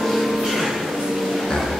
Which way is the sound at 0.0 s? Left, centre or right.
Centre.